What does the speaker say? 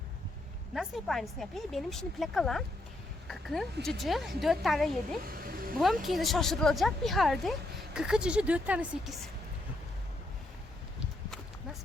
Nasıl hep aynısını yapıyor? Benim şimdi plakalar kıkı, cıcı, 4 tane 7. Babam ki şaşırılacak bir halde kıkı cıcı 4 tane 8. Nasıl?